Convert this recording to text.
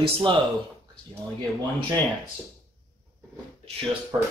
Slow, because you only get one chance. Just perfect.